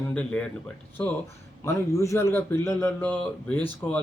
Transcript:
ఉండే లేయర్ని బట్టి. సో మనం యూజువల్గా పిల్లలలో వేసుకోవాలి.